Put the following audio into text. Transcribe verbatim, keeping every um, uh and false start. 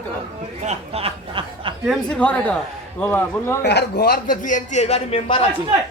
টিএমসির ঘর এটা বাবা, বললো হবে? আর ঘর তো টিএমসি, এবারে মেম্বার আছে।